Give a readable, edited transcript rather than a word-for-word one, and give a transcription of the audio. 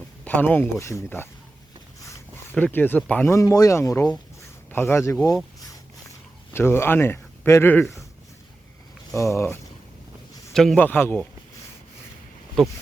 파놓은 곳입니다. 그렇게 해서 반원 모양으로 파가지고 저 안에 배를 정박하고 또.